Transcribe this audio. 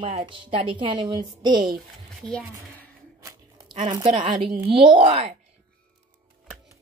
Much that they can't even stay. Yeah. And I'm gonna add in more.